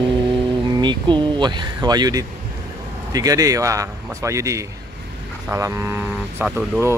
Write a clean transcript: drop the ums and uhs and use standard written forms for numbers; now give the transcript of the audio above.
Miku Wahyudi 3D. Wah, Mas Wahyudi. Salam satu dulu.